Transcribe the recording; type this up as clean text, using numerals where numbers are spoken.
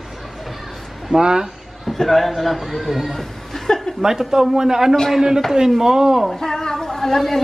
Ma? Si Ryan na lang pagluto mo. May totoo muna. Ano nga ilulutuin mo? Kaya ako alam.